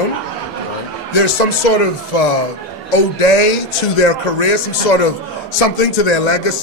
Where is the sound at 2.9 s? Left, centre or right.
Left.